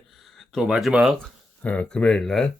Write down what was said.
또 마지막 금요일 날.